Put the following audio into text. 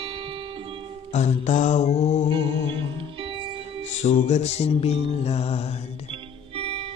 An tawo sugad sin binlad.